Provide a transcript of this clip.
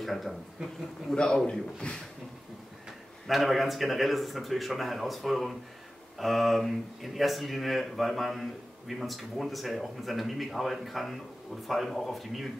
Halt dann. Oder Audio. Nein, aber ganz generell ist es natürlich schon eine Herausforderung. In erster Linie, weil man, wie man es gewohnt ist, ja auch mit seiner Mimik arbeiten kann und vor allem auch auf die Mimik.